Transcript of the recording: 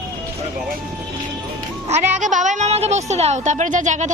আরে আগে বাবাই মামাকে বসতে দাও, তারপরে যা জায়গা।